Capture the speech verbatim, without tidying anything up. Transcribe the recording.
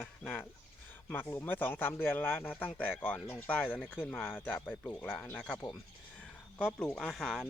นะ หมักหลุมไว้สองสามเดือนแล้วนะตั้งแต่ก่อนลงใต้ตอนนี้ขึ้นมาจะไปปลูกแล้วนะครับผม ก็ปลูกอาหาร